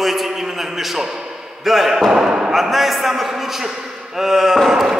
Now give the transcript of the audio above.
Именно в мешок. Далее, одна из самых лучших.